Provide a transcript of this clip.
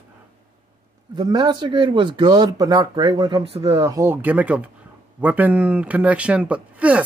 The Master Grade was good, but not great when it comes to the whole gimmick of weapon connection. But